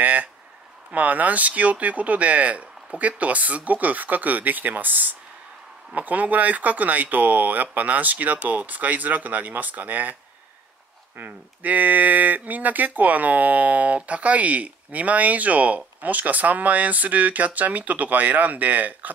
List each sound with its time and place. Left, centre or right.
0.0 s a sound: right
0.9 s speech: right
11.1 s speech: right